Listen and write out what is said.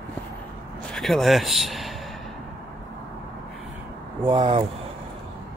Look at this. Wow.